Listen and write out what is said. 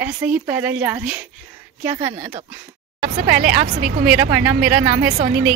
ऐसे ही पैदल जा रहे हैं, क्या करना है। तब सबसे पहले आप सभी को मेरा प्रणाम। मेरा नाम है सोनी।